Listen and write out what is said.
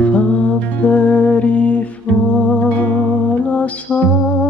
Φαβερή θάλασσα.